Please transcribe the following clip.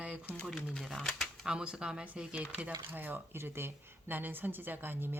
궁궐임이니라. 아모스가 아마샤에게 대답하여 이르되 나는 선지자가 아니며.